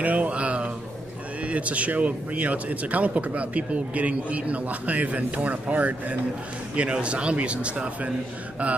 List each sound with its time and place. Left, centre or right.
0.0 s speech: right